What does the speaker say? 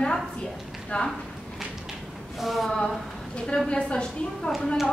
Reacție. Da? Trebuie să știm că până la